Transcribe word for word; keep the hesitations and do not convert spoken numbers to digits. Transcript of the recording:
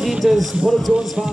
Des Produktionsfahrzeug.